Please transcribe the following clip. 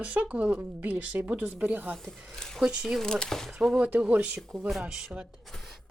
Горшок більший буду зберігати. Хочу їх спробувати в горщику вирощувати.